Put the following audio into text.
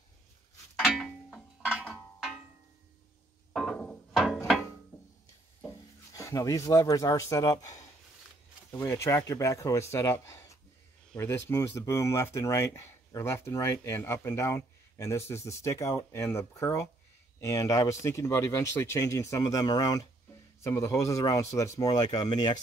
Now these levers are set up the way a tractor backhoe is set up, where this moves the boom left and right, or left and right and up and down, and this is the stick out and the curl. And I was thinking about eventually changing some of them around, some of the hoses around, so that it's more like a mini